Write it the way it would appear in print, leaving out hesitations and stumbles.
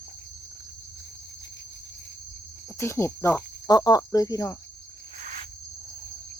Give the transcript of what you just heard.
ที่เห็ดดอกอ้อๆเลยพี่น้อง